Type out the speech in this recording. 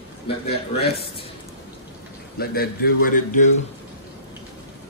Let that rest. Let that do what it do.